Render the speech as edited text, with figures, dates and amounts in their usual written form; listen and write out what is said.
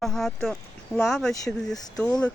Багато лавочок зі столиками.